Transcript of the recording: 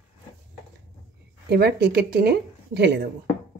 এবার কেকের টিনে ঢেলে দেবো।